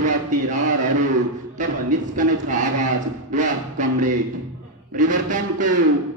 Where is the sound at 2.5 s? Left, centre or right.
Right.